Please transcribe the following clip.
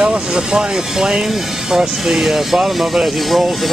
Ellis is applying a flame across the bottom of it as he rolls it.